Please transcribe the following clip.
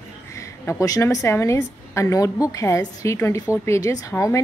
Now question number 7 is, a notebook has 324 pages. How many